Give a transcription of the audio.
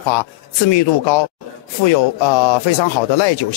滑、致密度高，富有非常好的耐久。